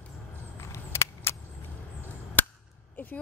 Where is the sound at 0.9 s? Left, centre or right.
Left.